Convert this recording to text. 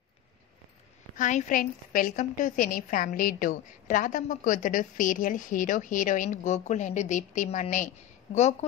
Hi friends, welcome to Cine Family 2. Radhamma Kuthuru serial hero heroine Gokul and Deepti Manne. Gokul.